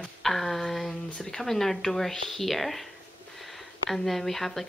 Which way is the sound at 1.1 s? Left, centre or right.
Centre.